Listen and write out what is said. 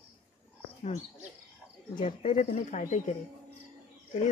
जरते रहे तो नहीं फायदा ही करे। चलिए।